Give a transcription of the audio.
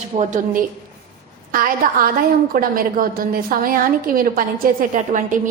పోతుంది. ఆదాయం కూడా మెరుగవుతుంది. సమయానికి మీరు పనిచేసేటటువంటి మీ